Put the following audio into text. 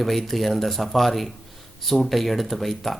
வைத்து இருந்த சஃபாரி சூட்டை எடுத்து வைத்தாள்.